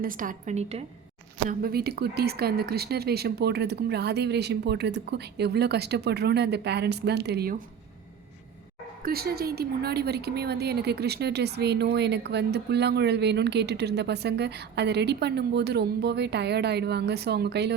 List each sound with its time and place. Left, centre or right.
0.0 s a woman's voice: right
1.5 s a woman's voice: right
9.0 s a woman's voice: right